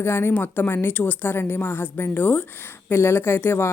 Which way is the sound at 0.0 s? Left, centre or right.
Left.